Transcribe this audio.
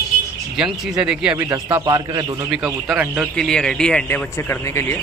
Young चीज़ है, देखिए अभी दस्ता पार करे दोनों भी कबूतर, अंडे के लिए रेडी है, अंडे बच्चे करने के लिए।